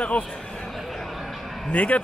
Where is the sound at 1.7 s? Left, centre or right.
Left.